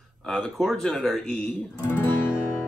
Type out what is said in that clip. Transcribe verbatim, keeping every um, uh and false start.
Uh, the chords in it are E,